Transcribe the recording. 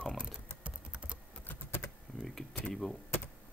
Command. Make a table.